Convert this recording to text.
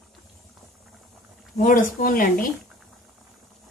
3 స్పూన్లు అండి.